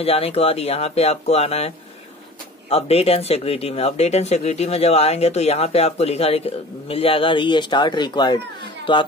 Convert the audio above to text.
जाने के बाद यहाँ पे आपको आना है update and security में। Update and security में जब आएंगे तो यहाँ पे आपको लिखा मिल जाएगा रीस्टार्ट रिक्वायर्ड। तो आप।